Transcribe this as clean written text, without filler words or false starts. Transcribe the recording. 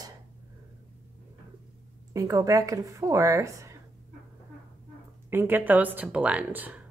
And go back and forth and get those to blend.